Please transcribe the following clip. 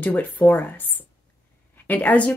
Do it for us. And as you